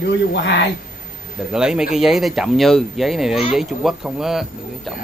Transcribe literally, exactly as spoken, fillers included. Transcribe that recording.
Đưa vô hoài. Đừng có lấy mấy cái giấy đó chậm như giấy này là giấy Trung Quốc không á, đừng có chậm.